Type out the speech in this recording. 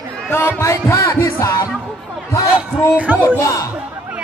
ต่อไปท่าที่สามถ้าครูพูดว่า